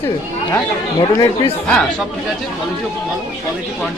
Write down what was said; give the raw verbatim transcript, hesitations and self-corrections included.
হ্যাঁ। মটনের পিস? হ্যাঁ, সব ঠিক আছে, কোয়ালিটিও খুব ভালো, কোয়ালিটি।